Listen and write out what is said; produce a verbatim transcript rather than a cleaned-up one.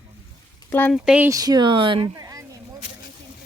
Plantation.